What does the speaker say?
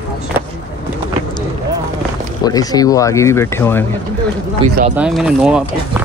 और ऐसे ही वो आगे भी बैठे हुए हैं, कोई ज़्यादा है, मैंने 9 आपको।